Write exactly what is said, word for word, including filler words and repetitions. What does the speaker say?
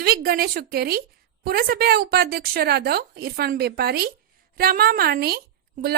ಗಣೇಶ್ ಹುಕ್ಕೇರಿ, ಪುರಸಭೆಯ ಉಪಾಧ್ಯಕ್ಷರಾದ ಇರ್ಫಾನ್ ಬೇಪಾರಿ, ರಮಾ ಮಾನೆ.